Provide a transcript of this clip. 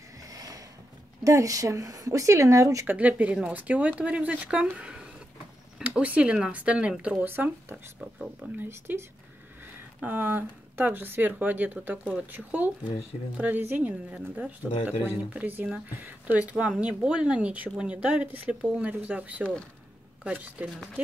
Дальше. Усиленная ручка для переноски у этого рюкзачка. Усилена стальным тросом. Так, сейчас попробуем навестись. Также сверху одет вот такой вот чехол. Прорезиненный, наверное, да? Что-то такое, не резина. То есть вам не больно, ничего не давит, если полный рюкзак. Все качественно сделано.